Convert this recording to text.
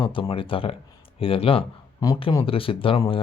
ಮಾಡಿದ್ದಾರೆ. ಇದೆಲ್ಲ ಮುಖ್ಯಮಂತ್ರಿ ಸಿದ್ದರಾಮಯ್ಯ.